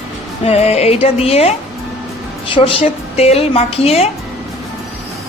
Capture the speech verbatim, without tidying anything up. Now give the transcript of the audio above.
এইটা দিয়ে সর্ষের তেল মাখিয়ে।